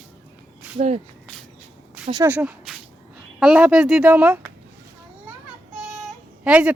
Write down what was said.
আসো আসো, আল্লাহ হাফেজ দি দাও মা। এই যে।